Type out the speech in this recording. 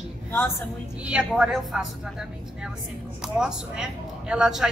Nossa, muito. E agora eu faço o tratamento nela sempre que eu posso, né? Ela já